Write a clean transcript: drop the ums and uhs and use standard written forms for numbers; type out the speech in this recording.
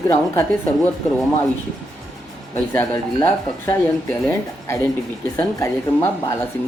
Ground ખાતે શરૂઆત કરવામાં આવી છે. મહીસાગર જિલ્લા કક્ષા young talent identification કાર્યક્રમમાં બાલાસિનોર.